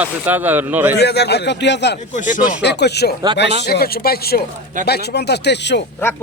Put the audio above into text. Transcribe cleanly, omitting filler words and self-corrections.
আছে তাজা নরে। 2000, 2100, 2100, 2200, 2250, 2300।